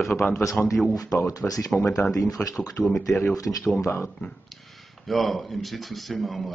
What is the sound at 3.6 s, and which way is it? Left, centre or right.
Speech, left.